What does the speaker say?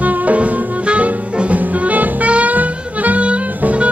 (no speech)